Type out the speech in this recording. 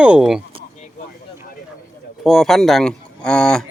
พ่อพันธุ์ดัง